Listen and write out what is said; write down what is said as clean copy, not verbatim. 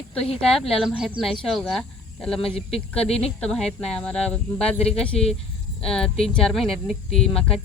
तो ही काय आपल्याला माहीत नाही शेवगा, त्याला म्हणजे पीक कधी निघतं माहीत नाही आम्हाला. बाजरी कशी 3-4 महिन्यात निघती, मका.